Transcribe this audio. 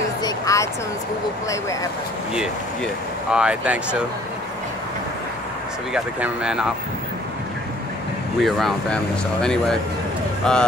Music, iTunes, Google Play, wherever. Yeah. All right, thanks, Sue. So we got the cameraman out. We around, family. So anyway,